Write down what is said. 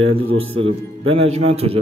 Değerli dostlarım, ben Ercüment Hoca.